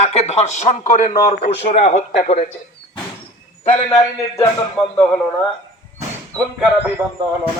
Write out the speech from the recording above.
তাকে ধর্ষণ করে নর পশুরা হত্যা করেছে। তাহলে নারী নির্যাতন বন্ধ হলো না, খুন খারাপি বন্ধ হলো না।